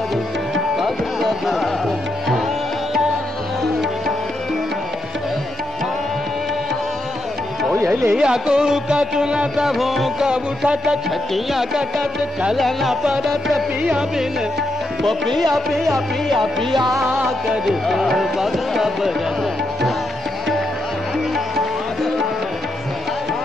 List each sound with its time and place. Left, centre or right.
1.2 s music: centre
7.7 s music: right
8.2 s music: centre
9.7 s music: centre
10.2 s music: centre
11.1 s music: centre
15.0 s music: centre